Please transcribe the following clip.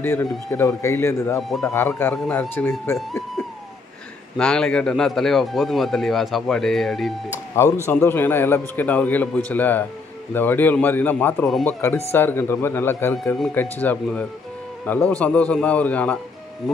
ரெண்டு பிஸ்கெட் அவர் கையிலே இருந்ததா போட்டு அரக்க அரக்குன்னு அரைச்சின்னு. நாங்களே கேட்டோம்னா, தலைவா போதுமா தலைவா சாப்பாடு அப்படின்ட்டு. அவருக்கு சந்தோஷம், ஏன்னா எல்லா பிஸ்கெட்டும் அவர் கையில் போயிடுச்சுல. இந்த வடிவேல் மாதிரினா மாத்திரை ரொம்ப கடுசாக இருக்குன்ற மாதிரி நல்லா கரு கருக்குன்னு கடிச்சு சாப்பிட்டுருந்தார். நல்ல ஒரு சந்தோஷம் தான் அவருக்கு. ஆனால்.